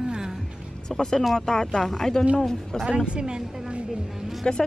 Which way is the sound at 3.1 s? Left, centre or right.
Right.